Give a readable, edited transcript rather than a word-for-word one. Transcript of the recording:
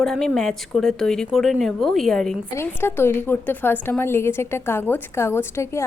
আমি ম্যাচ করে তৈরি করে নেব ইয়াররিংসটা তৈরি করতে ফার্স্ট আমার লেগেছে একটা কাগজ। কাগজটাকে